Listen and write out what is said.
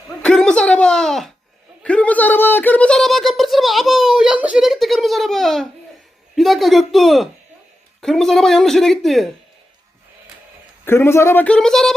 Kırmızı araba. Kırmızı araba, kırmızı araba, kırmızı araba. Abo, yanlış yere gitti kırmızı araba. Bir dakika Göktuğ. Kırmızı araba yanlış yere gitti. Kırmızı araba, kırmızı araba.